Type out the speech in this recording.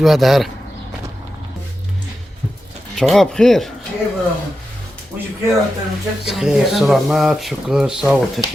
Ve der. Çağa bixêr. Xêr bira. Hûn jî bixêr hatin. Xêr, selamet, şükür, sağ ol, teşekkür.